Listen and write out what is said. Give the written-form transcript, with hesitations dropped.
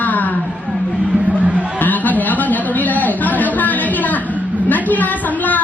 เข้าแถวเข้าแถวตรงนี้เลย เข้าแถวค่ะนักกีฬาสำหรับ